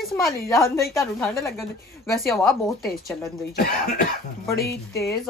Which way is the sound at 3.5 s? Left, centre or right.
Left.